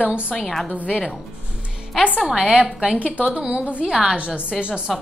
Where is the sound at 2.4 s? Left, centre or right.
Right.